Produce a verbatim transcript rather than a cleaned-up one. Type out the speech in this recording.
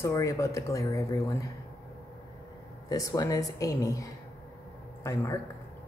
Sorry about the glare, everyone. This one is Amy by Mark.